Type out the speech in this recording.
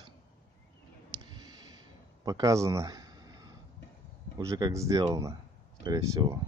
Показано уже как сделано, скорее всего.